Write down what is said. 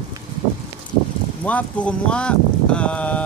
Moi, pour moi,